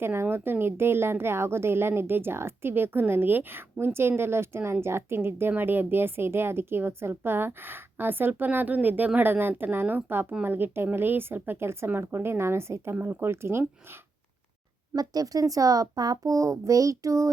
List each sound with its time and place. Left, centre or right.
0.0 s a woman's voice: right
14.9 s a child's voice: right